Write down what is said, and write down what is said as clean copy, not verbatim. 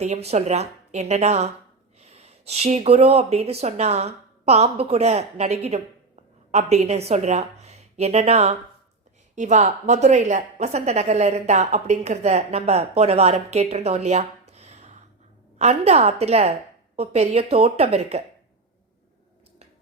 சொல்றா. என்னன்னா, ஸ்ரீ குரு அப்படின்னு சொன்னா பாம்பு கூட நடுங்கிடும் அப்படின்னு சொல்றா. என்னன்னா, இவா மதுரையில வசந்த நகர்ல இருந்தா அப்படிங்கிறத நம்ம போன வாரம் கேட்டிருந்தோம் இல்லையா? அந்த ஆத்துல ஒரு பெரிய தோட்டம் இருக்கு.